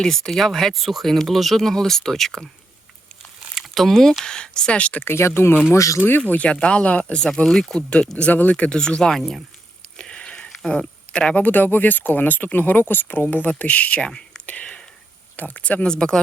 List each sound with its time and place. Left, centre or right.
0.0 s speech: centre
3.5 s a sound: centre
4.2 s speech: centre
5.1 s speech: left
5.7 s speech: left
6.3 s speech: left
7.8 s speech: left
8.3 s speech: left
9.0 s speech: centre
10.0 s a sound: centre
11.4 s speech: left
14.1 s whispering: centre
14.4 s whispering: left
15.4 s speech: left; by 16.2 s centre